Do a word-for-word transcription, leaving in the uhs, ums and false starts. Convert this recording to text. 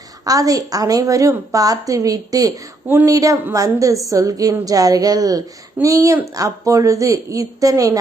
அதை அனைவரும் பார்த்துவிட்டு உன்னிடம் வந்து சொல்கின்றார்கள். நீயும் அப்பொழுது இத்தனை.